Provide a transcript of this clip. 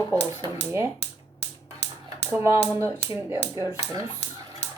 Olsun diye. Kıvamını şimdi görürsünüz.